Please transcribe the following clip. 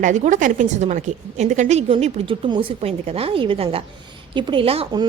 అది కూడా కనిపించదు మనకి, ఎందుకంటే ఇగోండి ఇప్పుడు జుట్టు మూసిపోయింది కదా ఈ విధంగా. ఇప్పుడు ఇలా ఉన్న.